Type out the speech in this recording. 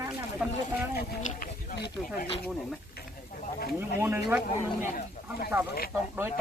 มันเลือกมา นี่ตัวท่านอยู่หมู่ไหนไหม ผมอยู่หมู่หนึ่งครับหมู่หนึ่งเนี่ยเขาก็สอบตรงโดย